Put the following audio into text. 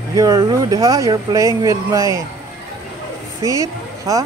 You're rude, huh? You're playing with my feet, huh?